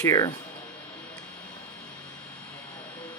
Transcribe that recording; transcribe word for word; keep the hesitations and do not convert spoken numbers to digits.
Here.